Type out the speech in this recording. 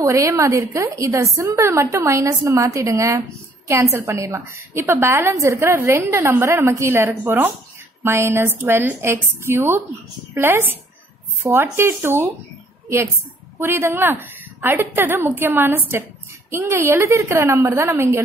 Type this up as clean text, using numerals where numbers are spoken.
ஒரே மாதிரி இருக்கு. இதை சிம்பிள் மட்டும் மைனஸ்னு மாத்திடுங்க, கேன்சல் பண்ணிடலாம். இப்ப பேலன்ஸ் இருக்கிற ரெண்டு நம்பரை நம்ம கீழே இறக்க போறோம். Minus 12x cube plus 42x. புரியுதுங்களா? அடுத்தது முக்கியமான ஸ்டெப். இங்க எழுதியிருக்கிற நம்பர் தான் நம்ம இங்க.